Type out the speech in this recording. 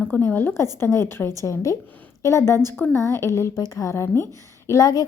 అనుకునే వాళ్ళు ఖచ్చితంగా ఇది ట్రై చేయండి. ఇలా దంచుకున్న ఎల్లుల్లిపాయ కారాన్ని ఇలాగే.